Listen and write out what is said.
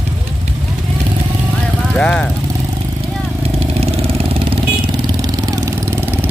Ya.